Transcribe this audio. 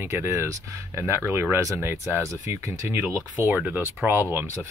It is. And that really resonates as if you continue to look forward to those problems, if